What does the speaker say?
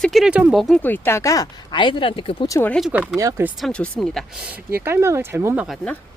습기를 좀 머금고 있다가 아이들한테 그 보충을 해주거든요. 그래서 참 좋습니다. 이게 깔망을 잘못 막았나?